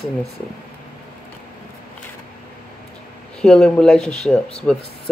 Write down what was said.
Intimacy. Healing relationships with